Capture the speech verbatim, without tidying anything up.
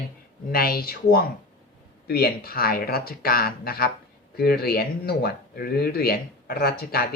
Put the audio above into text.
ในช่วง เปลี่ยนถ่ายรัชกาลนะครับ คือเหรียญหนวดหรือเหรียญรัชกาล